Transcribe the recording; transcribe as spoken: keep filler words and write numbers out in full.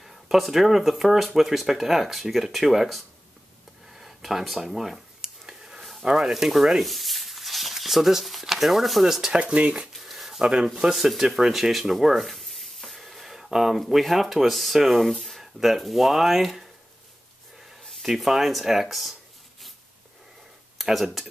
Plus the derivative of the first with respect to x. You get a two x times sine y. All right, I think we're ready. So this, in order for this technique of implicit differentiation to work, um, we have to assume that y defines x as a,